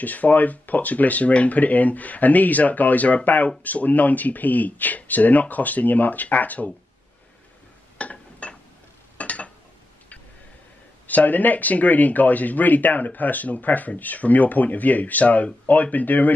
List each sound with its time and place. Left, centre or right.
0.0 s speech: left
8.0 s a sound: left
11.1 s speech: left